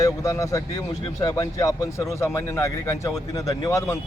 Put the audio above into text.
योगदानासाठी मुश्रीफ साहेबांचे आपण सर्वसामान्य नागरिकांच्या वतीनं धन्यवाद मानतो.